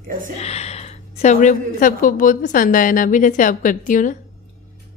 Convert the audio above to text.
कैसे? सबको बहुत पसंद आया ना अभी, जैसे आप करती हो ना।